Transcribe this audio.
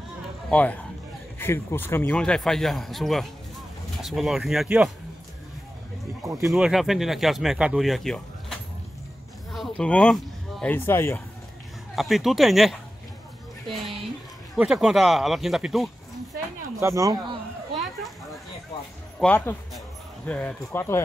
Olha, chega com os caminhões, aí faz a sua lojinha aqui, ó. E continua já vendendo aqui as mercadorias aqui, ó. Tudo bom? É isso aí, ó. A pitu tem, né? Tem. Custa quanto a latinha da pitu? Não sei não, moço. Sabe não? Quanto? A latinha é 4. 4? Certo, R$ 4.